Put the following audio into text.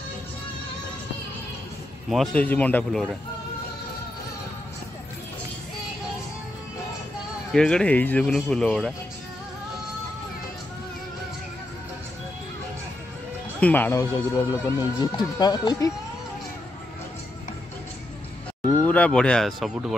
ମସ୍ତ ହେଇଛି ମଣ୍ଡା ଫୁଲ ଗୁଡ଼ା। କେଡ଼େ କେଡ଼େ ହେଇଛି ଦେଖୁନୁ ଫୁଲ ଗୁଡ଼ା। ମାଣବସା ଗୁରୁବାର ଲୋକ ନେଇଯିବେ। ପୁରା ବଢ଼ିଆ, ସବୁଠୁ।